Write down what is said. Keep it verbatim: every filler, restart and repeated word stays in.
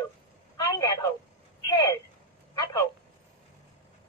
Pineapple, cheers, apple.